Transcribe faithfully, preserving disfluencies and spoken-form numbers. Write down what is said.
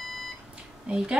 There you go.